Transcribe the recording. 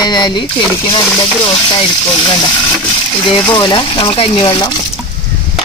കഴിഞ്ഞാൽ ചെടിക്ക് നല്ല ഗ്രോത്ത് ആയിരിക്കും. കണ്ട, ഇതേപോലെ നമുക്ക് കഞ്ഞിവെള്ളം.